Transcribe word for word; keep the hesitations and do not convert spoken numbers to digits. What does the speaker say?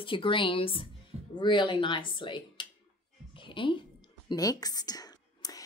Your greens really nicely. Okay, next.